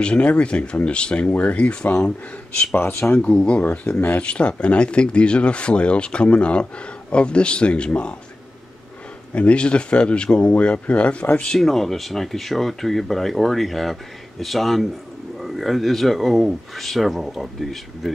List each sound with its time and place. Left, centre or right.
0.0 s speech: left
2.7 s speech: left
3.2 s speech: left
9.3 s speech: left
11.5 s speech: centre